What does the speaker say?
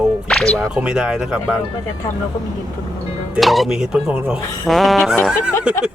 ไปว่าเขาไม่ได้นะครับบาง เราก็จะทำเราก็มีเหตุผลของเรา แต่เราก็มีเหตุผลของเรา